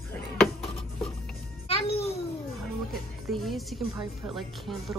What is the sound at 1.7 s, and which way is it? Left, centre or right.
Speech, centre.